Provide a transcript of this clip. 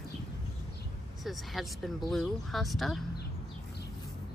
This is Hadspen Blue hosta.